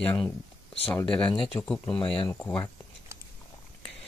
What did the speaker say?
Yang solderannya cukup lumayan kuat.